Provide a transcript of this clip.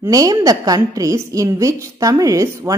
Name the countries in which Tamil is one